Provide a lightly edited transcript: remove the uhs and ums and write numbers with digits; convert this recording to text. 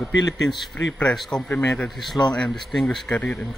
The Philippines Free Press complimented his long and distinguished career in